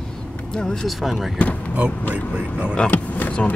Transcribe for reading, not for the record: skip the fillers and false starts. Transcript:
No, this is fine right here. Oh, wait, wait, no. Oh, someone.